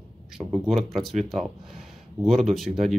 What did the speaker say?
Чтобы город процветал. Городу всегда.